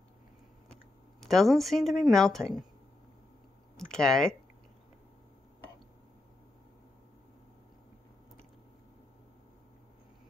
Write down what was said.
Doesn't seem to be melting. Okay.